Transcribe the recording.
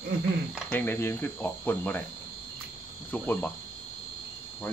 เฮ็ดจั่งใดพี่มันคือออกก้นบ่ได้ สุกก้นบ่ หอย